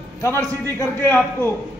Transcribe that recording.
कमर सीधी करके आपको।